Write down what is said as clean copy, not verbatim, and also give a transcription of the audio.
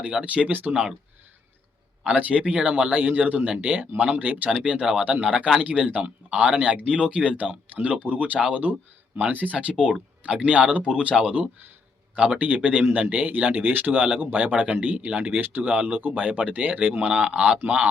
గారు చేపిస్తున్నాడు. అలా చేపియడం వల్ల ఏం జరుగుతుందంటే, మనం రేపు చనిపోయిన తర్వాత నరకానికి వెళ్తాం, ఆరని అగ్నిలోకి వెళ్తాం. అందులో పురుగు చావదు, మనిషి చచ్చిపోడు. అగ్ని ఆరదు, పురుగు చావదు. కాబట్టి చెప్పేది ఏంటంటే, ఇలాంటి వేస్ట్ గాళ్ళకు భయపడకండి. ఇలాంటి వేస్ట్ గాళ్ళకు భయపడితే రేపు మన ఆత్మ.